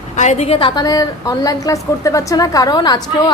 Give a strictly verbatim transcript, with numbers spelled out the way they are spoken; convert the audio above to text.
আর এদিকে তাতানের online class করতে পারছে না, কারণ আজকেও।